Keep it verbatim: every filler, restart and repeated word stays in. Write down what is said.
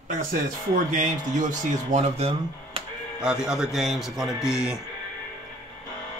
Like I said, it's four games. The U F C is one of them. Uh, the other games are gonna be